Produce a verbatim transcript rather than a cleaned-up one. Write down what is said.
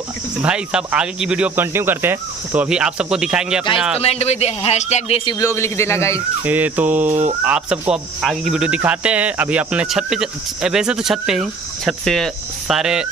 भाई सब आगे की वीडियो कंटिन्यू करते हैं। तो अभी आप सबको दिखाएंगे अपना, कमेंट में हैशटैग देसी ब्लॉग लिख देना गाइस। ये तो आप सबको अब आगे की वीडियो दिखाते हैं। अभी अपने छत पे, वैसे तो छत पे ही, छत से सारे।